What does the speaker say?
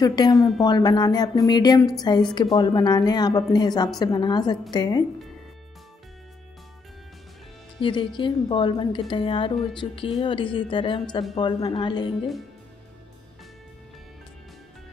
छोटे हमें बॉल बनाने हैं, अपने मीडियम साइज़ के बॉल बनाने हैं, आप अपने हिसाब से बना सकते हैं। ये देखिए बॉल बन के तैयार हो चुकी है और इसी तरह हम सब बॉल बना लेंगे।